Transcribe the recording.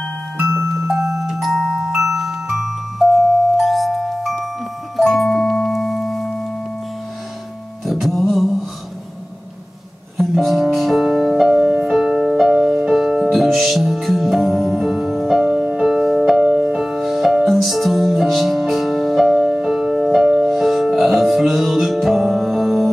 D'abord, la musique de chaque mot, instant magique, à fleur de peau.